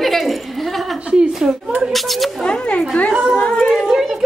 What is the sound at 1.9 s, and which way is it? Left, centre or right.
Speech, centre.